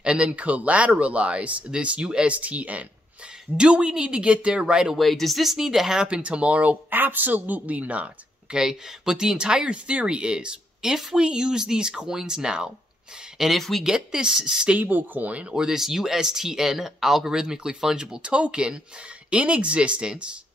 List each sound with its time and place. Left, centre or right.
0.0 s speech: right
3.5 s speech: right
4.9 s speech: centre
6.0 s speech: right
6.9 s a woman's voice: right
8.5 s speech: centre
10.9 s speech: centre
13.6 s speech: centre
13.8 s speech: centre
14.8 s a woman's voice: right
15.5 s speech: centre